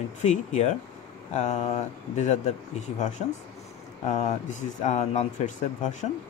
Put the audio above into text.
3 here. These are the issue versions. This is a non-threadsafe version.